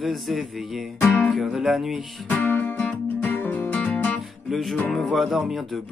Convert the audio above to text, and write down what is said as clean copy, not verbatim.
Éveillé au cœur de la nuit. Le jour me voit dormir debout.